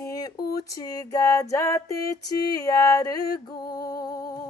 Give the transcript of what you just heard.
Ñuxũchiga ya techiarügu.